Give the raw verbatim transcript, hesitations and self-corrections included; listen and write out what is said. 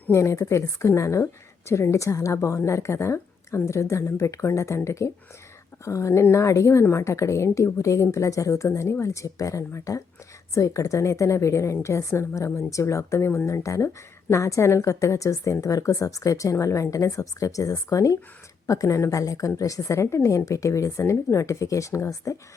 నేనైతే తెలుసుకున్నాను. చూడండి, చాలా బాగున్నారు కదా. అందరూ దండం పెట్టుకోండి ఆ తండ్రికి. నిన్న అడిగామన్నమాట, అక్కడ ఏంటి ఊరేగింపులా జరుగుతుందని వాళ్ళు చెప్పారనమాట. సో ఇక్కడితోనైతే నా వీడియోని ఎండ్ చేస్తున్నాను. మరో మంచి వ్లాగ్తో మేము ముందుంటాను. నా ఛానల్ కొత్తగా చూస్తే ఇంతవరకు సబ్స్క్రైబ్ చేయని వాళ్ళు వెంటనే సబ్స్క్రైబ్ చేసేసుకొని పక్కన bell icon press చేశారంటే నేను పెట్టే వీడియోస్ అన్నీ మీకు నోటిఫికేషన్గా వస్తాయి.